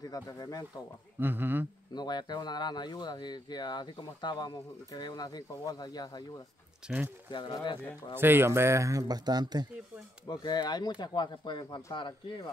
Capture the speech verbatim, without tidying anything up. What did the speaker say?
De cemento, va. Uh-huh. No vaya a que es una gran ayuda, si, si así como estábamos, que de unas cinco bolsas ya se ayuda. Sí. Se agradece. Pues, sí, hombre, bastante. Sí, pues. Porque hay muchas cosas que pueden faltar aquí, va.